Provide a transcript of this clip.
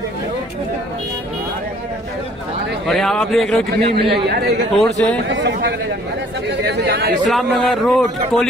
और यहाँ आप देख रहे हो कितनी फोर्स है। इस्लामनगर रोड कोली।